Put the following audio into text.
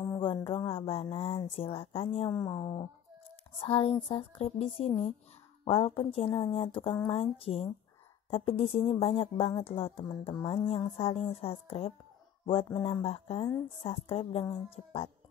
Om Gondrong Labanan. Silakan yang mau saling subscribe di sini. Walaupun channelnya tukang mancing, tapi di sini banyak banget loh teman-teman yang saling subscribe buat menambahkan subscribe dengan cepat.